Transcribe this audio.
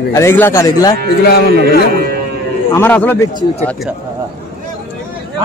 আর এগুলা কার? এগুলা? এগুলো আমার না ভাইয়া, আমার আসলে বেচছি। আচ্ছা।